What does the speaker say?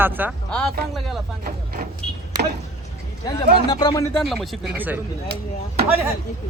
आजचा? हा, चांगला गेला, चांगला गेला. त्यांच्या म्हणण्याप्रमाणे त्यांना म्हशी खरेदी असं आहे. करून दिली.